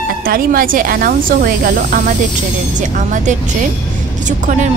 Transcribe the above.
আর তারই মাঝে অ্যানাউন্সও হয়ে গেল আমাদের ট্রেনের, যে আমাদের ট্রেন কিছুক্ষণের।